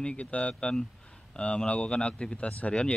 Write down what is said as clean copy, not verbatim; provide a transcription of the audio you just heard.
Ini kita akan melakukan aktivitas harian.